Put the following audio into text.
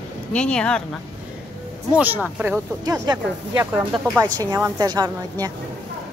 Ні, ні, гарно. Можна приготувати. Дякую, дякую вам. До побачення, вам теж гарного дня.